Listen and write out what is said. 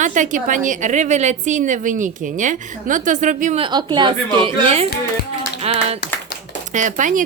Ma takie pani rewelacyjne wyniki, nie? No to zrobimy oklaski, nie? Pani.